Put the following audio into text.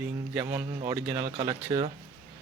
যেমন original colour ছিল।